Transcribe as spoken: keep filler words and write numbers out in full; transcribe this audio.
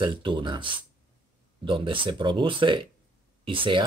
Tunas, donde se produce y se